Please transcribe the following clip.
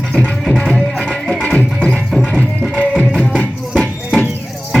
துணிகளை அள்ளி துணியிலே நான் குளிப்பேன்.